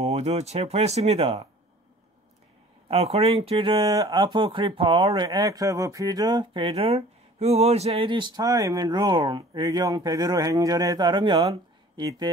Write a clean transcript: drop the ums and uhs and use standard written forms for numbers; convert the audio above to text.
모두 체포했습니다. According to the Apocryphal Act of Peter, who was at this time in Rome, 외경 베드로 행전에 따르면 이때.